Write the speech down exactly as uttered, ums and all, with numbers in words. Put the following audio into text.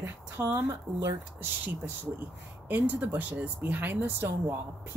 Tom lurked sheepishly into the bushes behind the stone wall,